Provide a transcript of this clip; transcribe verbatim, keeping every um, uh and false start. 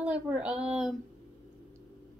Ever um.